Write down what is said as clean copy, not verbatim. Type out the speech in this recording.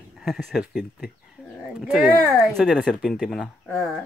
Serpente. Agay. Unsa din ang serpente man ah? Ah.